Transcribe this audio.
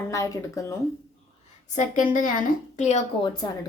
ആയിട്ട് എടുക്കുന്നു. സെക്കൻഡ് ഞാൻ ക്ലിയർ ക്വാർട്സ് ആണ്.